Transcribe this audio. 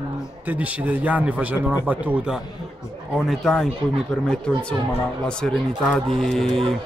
Te dici degli anni facendo una battuta, ho un'età in cui mi permetto insomma la serenità di